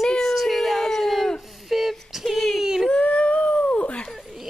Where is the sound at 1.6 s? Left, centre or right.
Centre.